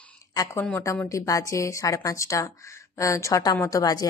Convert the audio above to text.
এখন মোটামুটি বাজে 5:30, 6টা মতো বাজে।